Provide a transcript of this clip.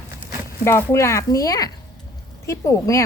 ดอกกุหลาบเนี้ย ที่ปลูกเนี่ย